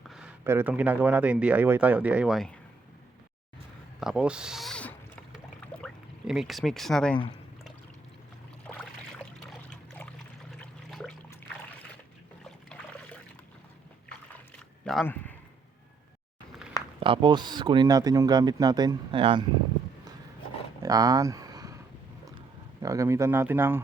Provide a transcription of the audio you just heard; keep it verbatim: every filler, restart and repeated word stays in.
Pero itong ginagawa natin, D I Y tayo, D I Y. Tapos i-mix-mix natin. Yan. Tapos kunin natin yung gamit natin. Ayan. Ayan. Gagamitan natin ng